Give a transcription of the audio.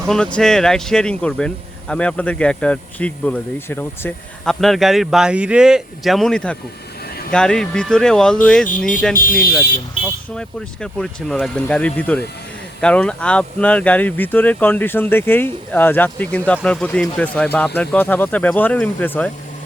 যখন হচ্ছে ride sharing করবেন, আমি আপনাদেরকে একটা ট্রিক বলে দিই, সেটা হচ্ছে আপনার গাড়ির বাইরে যেমনই থাকুক, গাড়ির ভিতরে always neat and clean রাখবেন, সবসময় পরিষ্কার পরিচ্ছন্ন রাখবেন গাড়ির ভিতরে। কারণ আপনার গাড়ির ভিতরের কন্ডিশন দেখেই যাত্রী কিন্তু আপনার প্রতি ইমপ্রেস হয় বা আপনার কথাবার্তা ব্যবহারেও ইমপ্রেস হয়।